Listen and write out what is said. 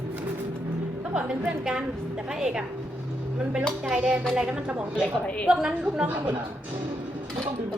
เมื่อก่อนเป็นเพื่อนกัน แต่พระเอกอ่ะ มันเป็นโรคใจแดงเป็นอะไรแล้วมันสมอง เล็กกว่าพระเอก พวกนั้นลูกน้องมันหมด ไม่ต้องดึง